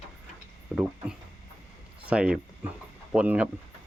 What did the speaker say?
ปลาดุก ใส่ ปนครับ